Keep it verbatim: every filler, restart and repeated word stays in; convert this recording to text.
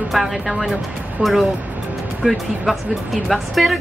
Pangit naman, no? Puro good feedbacks, good feedbacks. Pero